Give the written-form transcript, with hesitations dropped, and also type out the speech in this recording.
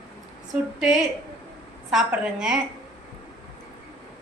சுட்டு சாப்பிட்றேங்க.